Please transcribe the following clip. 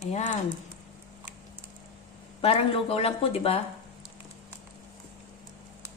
Ayan. Parang lugaw lang po, di ba?